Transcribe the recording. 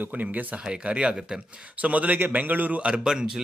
ನಿಮಗೆ ಸಹಾಯಕಾರಿ ಆಗುತ್ತೆ. ಸೊ ಮೊದಲಿಗೆ ಬೆಂಗಳೂರು ಅರ್ಬನ್ ಜಿಲ್ಲೆ.